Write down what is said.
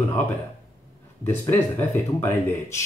Una òpera. Després d'haver fet un parell de.